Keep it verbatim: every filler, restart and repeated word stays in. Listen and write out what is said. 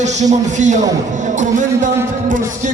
Szymon Fijał, komendant Polskiego.